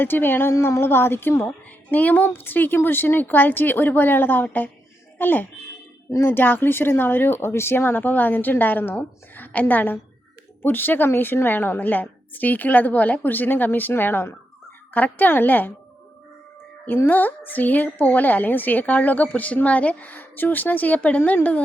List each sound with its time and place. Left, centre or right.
0.0 s a woman's voice: left
0.5 s a woman's voice: left
1.5 s a woman's voice: left
17.1 s a woman's voice: left